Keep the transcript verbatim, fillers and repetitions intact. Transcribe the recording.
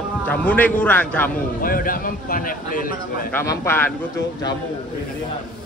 Jamune kurang jamu. Oh ya ndak mempan nek plil iku. Gak mempan kudu jamu.